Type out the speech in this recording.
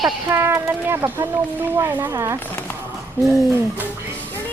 ซักผ้าน้ำยาปรับผ้านุ่มด้วยนะคะ นี่